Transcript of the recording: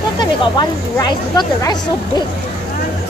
Last time we got one rice because the rice is so big.